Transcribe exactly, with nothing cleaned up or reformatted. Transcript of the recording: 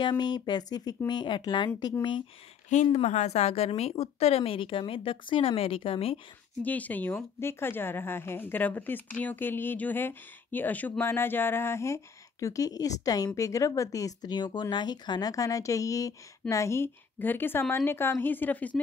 में, पैसिफिक में, अटलांटिक में, हिंद महासागर में, उत्तर अमेरिका में, दक्षिण अमेरिका में ये संयोग देखा जा रहा है। गर्भवती स्त्रियों के लिए जो है ये अशुभ माना जा रहा है, क्योंकि इस टाइम पे गर्भवती स्त्रियों को ना ही खाना खाना चाहिए, ना ही घर के सामान्य काम ही सिर्फ इसमें।